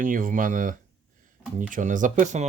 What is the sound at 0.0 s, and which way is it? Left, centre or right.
Speech, right.